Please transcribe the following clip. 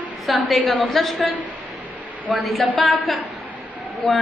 San teka notlaxkal, wan nitlapaka, wan.